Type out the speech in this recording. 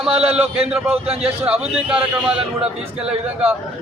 గ్రామాలలో కేంద్ర ప్రభుత్వం చేస్తున్న అభివృద్ధి కార్యక్రమాలను కూడా తీసుకెళ్లే విధంగా.